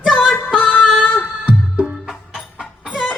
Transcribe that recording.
โจรป่า จะ